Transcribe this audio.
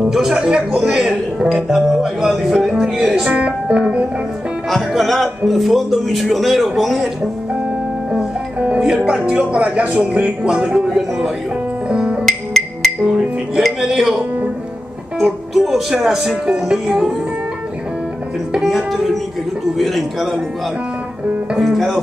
Yo salía con él en Nueva York a diferentes iglesias a ganar el fondo misionero con él. Y él partió para Jacksonville cuando yo vivía en Nueva York. Y él me dijo, por tú ser así conmigo, te empeñaste en mí que yo estuviera en cada lugar, en cada